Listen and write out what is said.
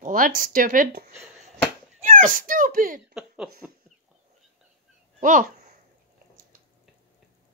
Well, that's stupid. You're stupid! Well.